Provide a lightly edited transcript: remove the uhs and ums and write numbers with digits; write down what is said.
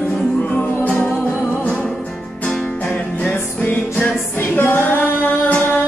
Grow. And yes, we just begun.